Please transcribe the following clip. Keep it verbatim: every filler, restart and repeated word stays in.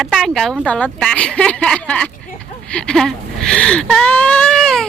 Tan cả ông tao là ta.